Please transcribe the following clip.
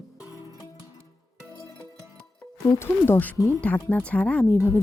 প্রথম 10 মিনিট ঢাকনা ছাড়া আমি এভাবে